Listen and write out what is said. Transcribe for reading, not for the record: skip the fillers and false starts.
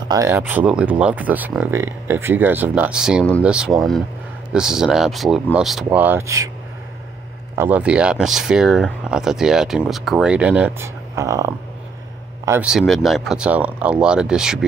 I absolutely loved this movie. If you guys have not seen this one, this is an absolute must-watch. I love the atmosphere. I thought the acting was great in it. Obviously, Midnite puts out a lot of distribution.